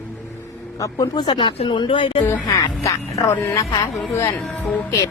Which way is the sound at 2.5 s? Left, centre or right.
Left.